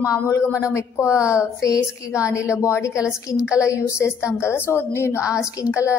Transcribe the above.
మామూలుగా మనం ఎక్కువ ఫేస్కి కానీ ఇలా body colour, skin colour use చేస్తాం కదా. సో నేను ఆ స్కిన్ కలర్.